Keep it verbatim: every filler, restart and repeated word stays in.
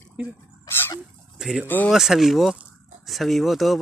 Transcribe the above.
Mira. Pero, oh, se avivó. Se avivó todo.